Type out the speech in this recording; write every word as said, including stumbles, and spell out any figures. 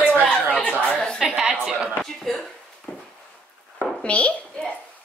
Let's venture outside. I had to. Did you poop? Me? Yeah.